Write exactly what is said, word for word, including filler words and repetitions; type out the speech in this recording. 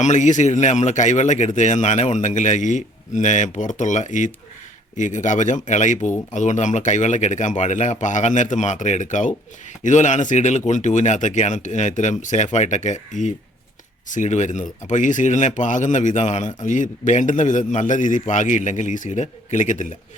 നമ്മൾ ഈ സീഡിനെ നമ്മൾ കൈവെള്ളയ്ക്ക് എടുത്തു കഴിഞ്ഞാൽ നനവുണ്ടെങ്കിൽ ഈ പിന്നെ പുറത്തുള്ള ഈ ഈ കവചം ഇളകി പോവും. അതുകൊണ്ട് നമ്മൾ കൈവെള്ളയ്ക്ക് എടുക്കാൻ പാടില്ല, പാകാൻ നേരത്ത് മാത്രമേ എടുക്കാവൂ. ഇതുപോലാണ് സീഡുകൾ കൂടുതൽ ട്യൂബിനകത്തൊക്കെയാണ് ഇത്തരം സേഫായിട്ടൊക്കെ ഈ സീഡ് വരുന്നത്. അപ്പോൾ ഈ സീഡിനെ പാകുന്ന വിധമാണ്, ഈ വേണ്ടുന്ന വിധം നല്ല രീതിയിൽ പാകിയില്ലെങ്കിൽ ഈ സീഡ് കിളിക്കത്തില്ല.